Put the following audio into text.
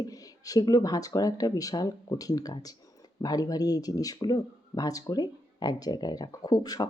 সেগুলো ভাঁজ করা একটা বিশাল কঠিন কাজ। ভারী ভারী এই জিনিসগুলো ভাঁজ করে এক জায়গায় রাখো। খুব।